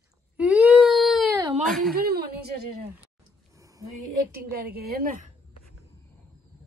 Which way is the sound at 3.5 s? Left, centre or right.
Centre.